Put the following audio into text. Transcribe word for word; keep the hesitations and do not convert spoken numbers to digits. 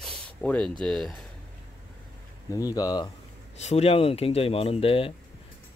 올해 이제 능이가 수량은 굉장히 많은데.